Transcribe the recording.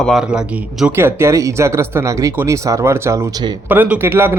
વાર લાગી. જો કે અત્યારે ઈજાગ્રસ્ત નાગરિકોની સારવાર ચાલુ છે, પરંતુ કેટલાક